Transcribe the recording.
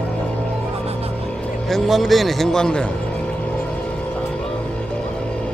형광등이네, 형광등.